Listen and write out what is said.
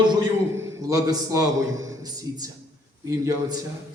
Божою Владиславою. Хрестіться. В ім'я Отця.